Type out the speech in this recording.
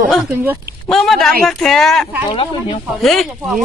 มือมาดำคักแท้ เฮ้ย